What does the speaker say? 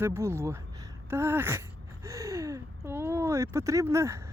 Було. Так. Ой, потрібно.